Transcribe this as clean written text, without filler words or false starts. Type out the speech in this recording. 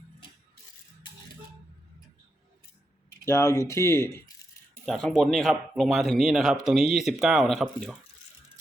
ยาวอยู่ที่ จากข้างบนนี่ครับ ลงมาถึงนี่นะครับ ตรงนี้29นะครับ เดี๋ยว